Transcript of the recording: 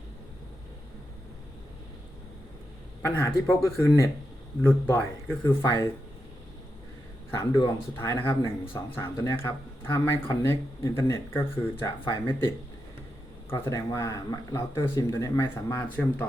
ปัญหาที่พบก็คือเน็ตหลุดบ่อยก็คือไฟ 3 ดวงสุดท้ายนะครับ 1 2 3 ตัวนี้ครับ ถ้าไม่ connect อินเทอร์เน็ตก็คือจะไฟไม่ติด ก็แสดงว่าเราเตอร์ซิมตัวนี้ไม่สามารถเชื่อมต่อ